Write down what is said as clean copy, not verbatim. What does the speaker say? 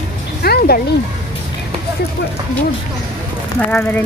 Ang galing. Super good. Marami rin.